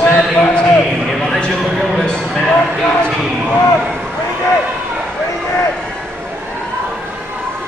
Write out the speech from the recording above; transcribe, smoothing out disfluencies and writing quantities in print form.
Mat 18, Elijah Pagonis, mat 18.